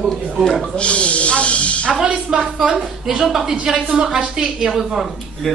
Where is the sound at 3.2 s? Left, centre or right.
Centre.